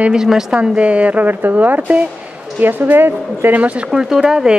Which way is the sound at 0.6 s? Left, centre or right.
Right.